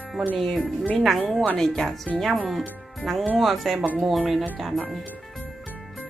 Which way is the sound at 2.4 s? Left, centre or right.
Centre.